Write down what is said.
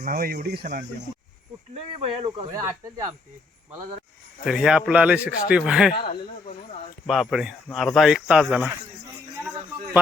नाव एवढी कशाला आणली मग? कुठले बी भैया लोक. तर हे आपलं आले 65. बापरे, अर्धा एक तास झाला.